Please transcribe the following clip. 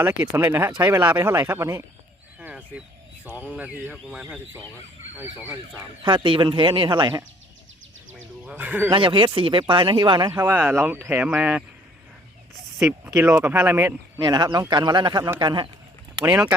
ารกิจสำเร็จนะฮะใช้เวลาไปเท่าไหร่ครับวันนี้ 52 นาทีครับประมาณ 52 ครับ52 53 ถ้าตีเป็น pace นี่เท่าไหร่ฮะ ไม่รู้ครับ น่าจะ pace 4ไปปลายๆนะที่ว่านะถ้าว่าเราแถมมา 10 กิโลกับ500เมตรเนี่ยนะครับน้องกันมาแล้วนะครับน้องกันฮะ วันนี้น้องกัน